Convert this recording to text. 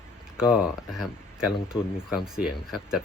ก็นะครับการลงทุนมีความเสี่ยงครับจับ